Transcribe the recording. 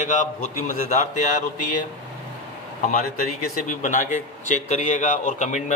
बहुत ही मज़ेदार तैयार होती है। हमारे तरीके से भी बना के चेक करिएगा और कमेंट में।